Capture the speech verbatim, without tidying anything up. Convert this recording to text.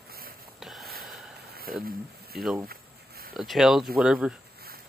And, you know, a challenge, whatever.